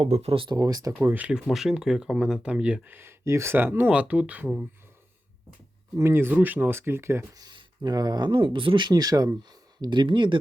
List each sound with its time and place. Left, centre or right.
0.5 s speech: right
1.0 s speech: right
1.5 s speech: centre
2.8 s speech: right
3.8 s speech: centre
6.0 s speech: right
7.5 s speech: right